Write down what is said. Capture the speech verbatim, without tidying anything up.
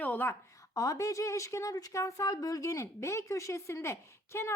Olan A B C eşkenar üçgensel bölgenin B köşesinde kenar